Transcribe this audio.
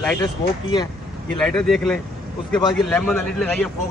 लाइटें स्मोक की हैं, ये लाइटें देख लें। उसके बाद ये लेमन LED लगाई है, फोग।